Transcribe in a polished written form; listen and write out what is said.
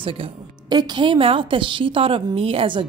Ago. It came out that she thought of me as a